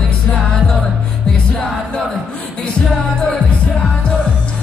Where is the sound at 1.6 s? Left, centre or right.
Centre.